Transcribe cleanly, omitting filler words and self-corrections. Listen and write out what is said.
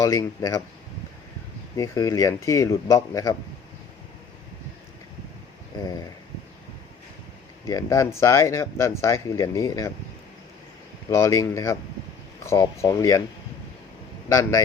ลิงนะครับ นี่คือเหรียญที่หลุดบล็อกนะครับ เหรียญด้านซ้ายนะครับ ด้านซ้ายคือเหรียญนี้นะครับลอลิงนะครับ ขอบของเหรียญ ด้านใน